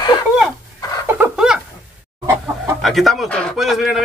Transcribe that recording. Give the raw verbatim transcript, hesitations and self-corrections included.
Aquí estamos con los pollos, miren.